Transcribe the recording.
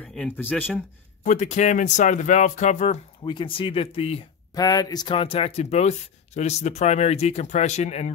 In position. With the cam inside of the valve cover, we can see that the pad is contacted both. So this is the primary decompression and